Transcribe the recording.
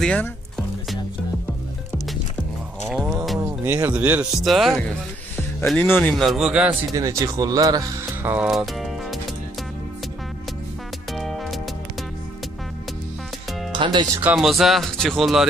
Degani? Mehrni beribsiz-da. Linoleumlar bo'lgan, sidina chexollar. Hop. Qanday chiqqan bo'lsa, chexollar.